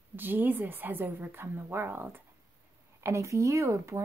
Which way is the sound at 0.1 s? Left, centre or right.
Right.